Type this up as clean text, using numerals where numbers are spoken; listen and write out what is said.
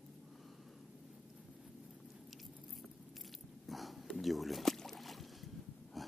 Иди гуляй.